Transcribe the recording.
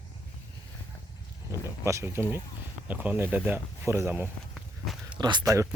পাশের জমি। এখন এটা দেয়া পরে যাবো, রাস্তায়।